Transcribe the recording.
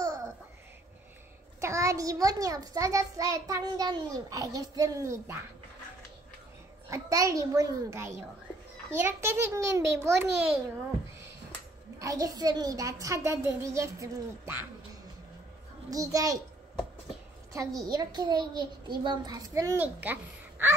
저 리본이 없어졌어요, 탕자님. 알겠습니다. 어떤 리본인가요? 이렇게 생긴 리본이에요. 알겠습니다. 찾아드리겠습니다. 니가 저기 이렇게 생긴 리본 봤습니까? 아,